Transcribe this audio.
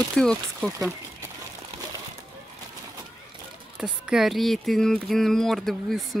Бутылок сколько. Да скорее ты, ну блин, морды высунь.